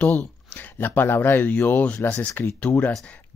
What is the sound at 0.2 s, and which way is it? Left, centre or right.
Speech, left.